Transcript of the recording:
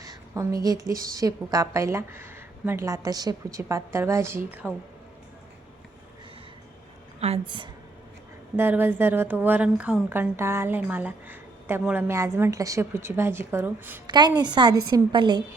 मग मी घेतली शेपू कापायला. म्हटलं आता शेपूची पातळ भाजी खाऊ आज. दररोज दररोज वरण खाऊन कंटाळा आला आहे मला, त्यामुळं मी आज म्हटलं शेपूची भाजी करू. काय नाही, साधी सिंपल आहे.